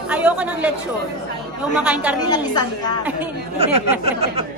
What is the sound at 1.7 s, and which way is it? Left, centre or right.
Speech, centre.